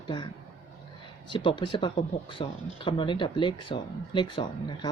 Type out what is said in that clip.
ล่าง 16 พฤษภาคม 62 คำนวณเลขดับเลข 2 เลข 2 นะครับ